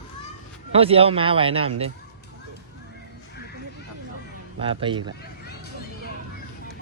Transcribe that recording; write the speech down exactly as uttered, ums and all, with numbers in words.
เฮาสิเอาหมาว่ายน้ำเด้ มาไปอีกละ